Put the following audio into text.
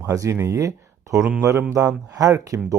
Hazineyi torunlarımdan her kim.